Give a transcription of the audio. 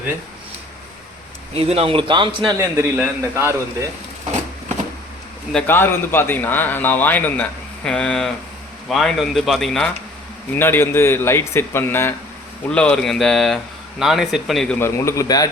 இது நான் உங்களுக்கு காமிச்சேனா இல்லையான்னு தெரியல. இந்த கார் வந்து பார்த்தீங்கன்னா நான் வாங்கிட்டு வந்தேன். வாங்கிட்டு வந்து பார்த்தீங்கன்னா முன்னாடி வந்து லைட் செட் பண்ணேன். உள்ளே வருங்க, இந்த நானே செட் பண்ணியிருக்கிறேன் பாருங்க. உள்ளுக்குள்ள.